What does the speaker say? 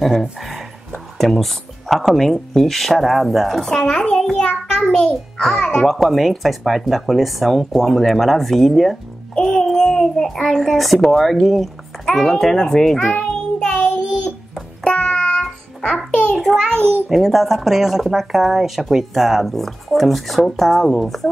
Temos Aquaman e Charada. Charada e Aquaman. Olha. O Aquaman, que faz parte da coleção com a Mulher Maravilha. Cyborg e Lanterna Verde. Ainda ele tá preso aí. Ele ainda tá preso aqui na caixa, coitado. Temos que soltá-lo.